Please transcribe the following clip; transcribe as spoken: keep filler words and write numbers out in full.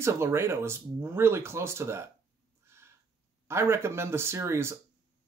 Of Laredo is really close to that. I recommend the series.